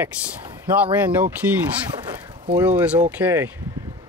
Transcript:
Not ran, no keys. Oil is okay.